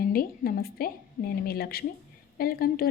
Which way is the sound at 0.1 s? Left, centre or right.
Left.